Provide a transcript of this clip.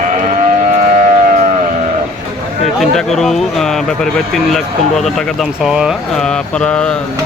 এই তিনটা গরু ব্যাপারী ভাই 3,15,000 টাকা দাম চাওয়া। আপনারা।